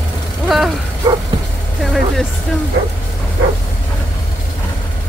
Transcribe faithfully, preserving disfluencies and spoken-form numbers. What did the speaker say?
Wow, Temizledim.